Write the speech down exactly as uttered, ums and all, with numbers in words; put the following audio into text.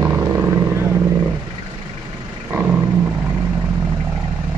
(no speech)